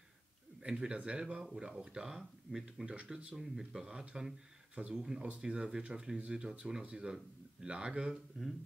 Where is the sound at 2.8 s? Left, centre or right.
Right.